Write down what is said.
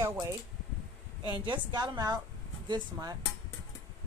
Away, and just got them out this month.